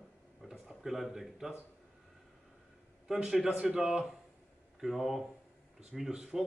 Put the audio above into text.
Weil das abgeleitet ergibt das. Dann steht das hier da, genau, das Minus vor.